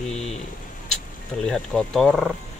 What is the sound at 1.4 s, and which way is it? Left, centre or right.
Speech, centre.